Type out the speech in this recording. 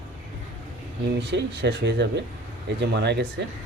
নিমিষেই শেষ হয়ে যাবে। এই যে মারা গেছে।